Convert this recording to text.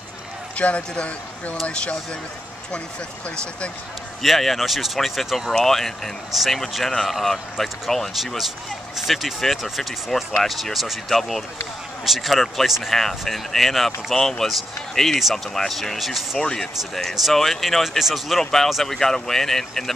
Jenna did a really nice job there with 25th place, I think. Yeah, no, she was 25th overall, and same with Jenna, like the Cullen. She was 55th or 54th last year, so she doubled. She cut her place in half. And Anna Pavone was 80-something last year, and she was 40th today. And so, you know, it's those little battles that we got to win, and the